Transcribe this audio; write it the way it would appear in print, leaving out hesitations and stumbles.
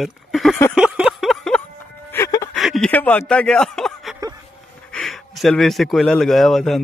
ये भागता गया। असल में इसे कोयला लगाया हुआ था।